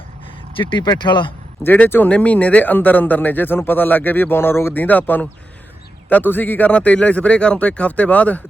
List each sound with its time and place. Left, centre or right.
0.5 s speech: centre
1.7 s a man's voice: centre